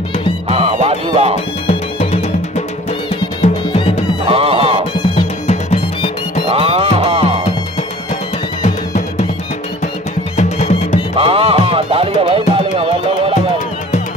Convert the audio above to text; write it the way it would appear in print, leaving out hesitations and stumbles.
हाँ वाह जी वाह। हाँ हाँ हाँ हाँ हाँ हाँ, तालियां भाई तालियां, वेल बोला भाई।